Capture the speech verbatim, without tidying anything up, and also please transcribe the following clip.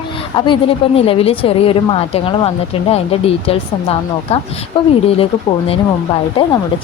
അപ്പോൾ ഇതിലിപ്പോൾ നിലവിൽ ചെറിയൊരു മാറ്റങ്ങൾ വന്നിട്ടുണ്ട്. അതിന്റെ ഡീറ്റെയിൽസ് എന്താണെന്ന് നോക്കാം. അപ്പോൾ വീഡിയോയിലേക്ക് പോകുന്നതിന് മുമ്പായിട്ട് നമ്മുടെ